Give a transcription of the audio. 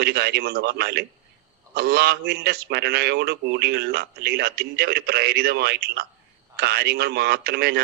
ഒരു കാര്യമെന്ന് പറഞ്ഞാൽ അള്ളാഹുവിന്റെ സ്മരണയോട് കൂടിയുള്ള അല്ലെങ്കിൽ അതിന്റെ ഒരു പ്രേരിതമായിട്ടുള്ള കാര്യങ്ങൾ മാത്രമേ ഞാൻ.